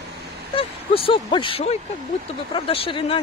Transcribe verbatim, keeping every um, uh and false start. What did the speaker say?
Да, кусок большой, как будто бы, правда, ширина.